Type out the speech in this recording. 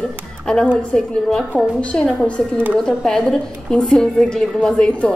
Aí na rolha você equilibra uma concha, e na concha você equilibra outra pedra, e em cima você equilibra uma azeitona.